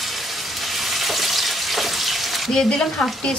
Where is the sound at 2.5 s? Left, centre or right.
Centre.